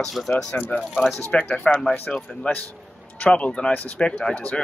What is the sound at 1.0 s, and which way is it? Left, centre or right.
Speech, left.